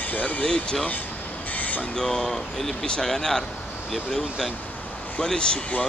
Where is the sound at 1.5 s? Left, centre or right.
Left.